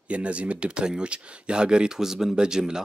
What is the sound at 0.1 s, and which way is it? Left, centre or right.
Speech, right.